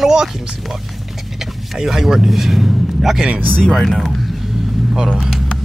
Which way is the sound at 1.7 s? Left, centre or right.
Centre.